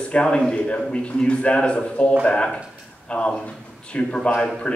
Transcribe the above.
Scouting data, we can use that as a fallback to provide